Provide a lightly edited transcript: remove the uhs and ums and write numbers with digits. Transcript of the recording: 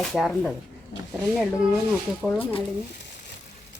വയ്ക്കാറുണ്ടത്. അത്ര തന്നെ ഉള്ളൂ. നിങ്ങൾ നോക്കിക്കോളൂ. അല്ലെങ്കിൽ.